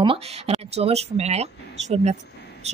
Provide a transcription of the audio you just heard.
أنا نتوما شوفوا معايا، شوفوا البنات.